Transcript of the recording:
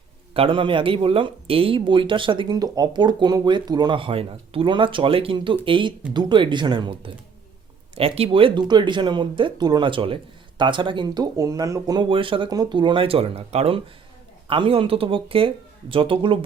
কারণ আমি আগেই বললাম, এই বইটার সাথে কিন্তু অপর কোনো বইয়ের তুলনা হয় না। তুলনা চলে কিন্তু এই দুটো এডিশনের মধ্যে, একই বইয়ে দুটো এডিশনের মধ্যে তুলনা চলে। তাছাড়া কিন্তু অন্যান্য কোনো বইয়ের সাথে কোনো তুলনাই চলে না। কারণ আমি অন্ততপক্ষে যতগুলো